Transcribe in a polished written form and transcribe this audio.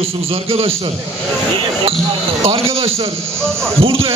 Arkadaşlar. Arkadaşlar burada.